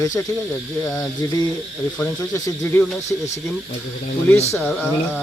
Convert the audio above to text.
হয়েছে, ঠিক আছে, জিডি রেফারেন্স হয়েছে, সেই জিডি সিকিম পুলিশ।